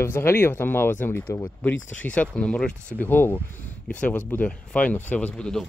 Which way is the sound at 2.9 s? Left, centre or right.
Left.